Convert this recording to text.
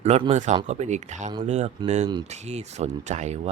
รถมือสองก็เป็นอีกทางเลือกหนึ่งที่สนใจว่า